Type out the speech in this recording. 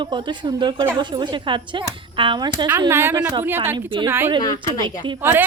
কত সুন্দর করে বসে বসে খাচ্ছে। আমার শাশুড়ি মা তো সব পানি বের করে দিচ্ছে, দেখতেই।